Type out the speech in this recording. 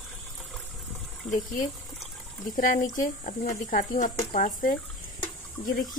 देखिए दिख रहा है नीचे, अभी मैं दिखाती हूँ आपको पास से। ये देखिए।